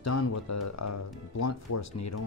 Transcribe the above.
Done with a blunt force needle.